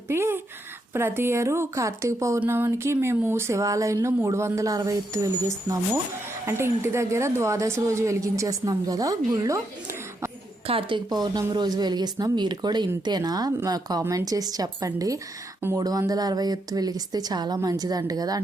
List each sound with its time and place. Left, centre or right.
0.1 s speech: right
6.4 s speech: right
10.8 s a woman's voice: right